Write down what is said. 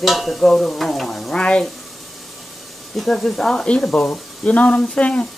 This to go to ruin, right? Because it's all eatable. You know what I'm saying?